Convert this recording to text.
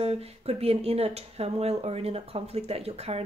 Could be an inner turmoil or an inner conflict that you're currently